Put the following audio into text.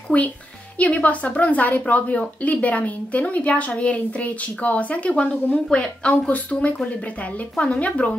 Qui io mi posso abbronzare proprio liberamente, non mi piace avere intrecci, cose, anche quando comunque ho un costume con le bretelle, quando mi abbronzo.